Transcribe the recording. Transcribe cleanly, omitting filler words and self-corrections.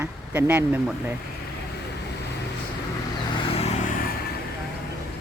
จะแน่นไปหมดเลย